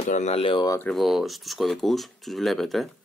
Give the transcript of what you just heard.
Τώρα να λέω ακριβώς τους κωδικούς, τους βλέπετε.